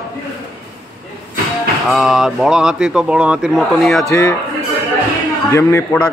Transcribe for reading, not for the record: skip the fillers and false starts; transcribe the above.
আর বড় হাতি তো বড় হাতির মতনই আছে, যেমনি প্রোডাক্ট।